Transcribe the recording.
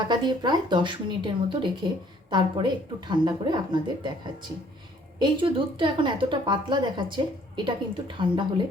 ঢাকা দিয়ে প্রায় 10 মিনিটের মতো রেখে তারপরে একটু ঠান্ডা করে আপনাদের দেখাচ্ছি। এই যে দুধটা এখন এতটা পাতলা দেখাচ্ছে, এটা কিন্তু ঠান্ডা হলে।